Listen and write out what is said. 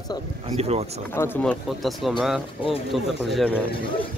عندي في الواتساب. أنتم الخوت اتصلوا معاه وبالتوفيق للجميع.